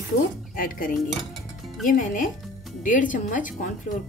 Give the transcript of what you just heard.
Floor add करेंगे। ये मैंने 1.5 चम्मच कॉर्नफ्लोर।